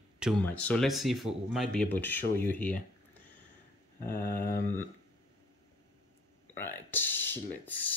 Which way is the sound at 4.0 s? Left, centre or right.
Left.